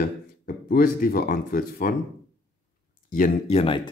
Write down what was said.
'n positiewe antwoord van 1 eenheid.